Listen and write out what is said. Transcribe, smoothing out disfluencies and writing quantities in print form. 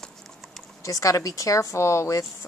Just got to be careful with